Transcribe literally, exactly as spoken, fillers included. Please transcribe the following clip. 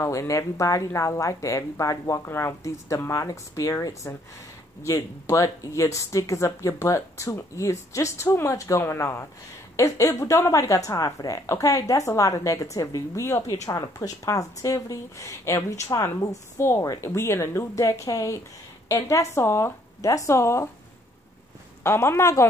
And everybody not like that. Everybody walking around with these demonic spirits and your butt, your stickers up your butt. Too, it's just too much going on. It, it don't nobody got time for that, okay? That's a lot of negativity. We up here trying to push positivity, and we trying to move forward. We in a new decade, and that's all. That's all. Um, I'm not gonna.